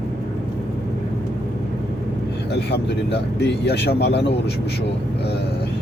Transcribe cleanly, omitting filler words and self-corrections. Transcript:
Elhamdülillah bir yaşam alanı oluşmuş o.